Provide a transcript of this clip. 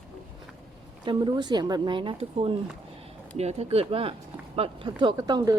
แต่ไม่รู้เสียงแบบไหนนะทุกคน เดี๋ยวถ้าเกิดว่าบางทัวก็ต้องเดิน